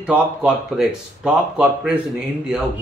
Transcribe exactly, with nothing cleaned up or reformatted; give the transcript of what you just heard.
Top corporates, top corporates in India.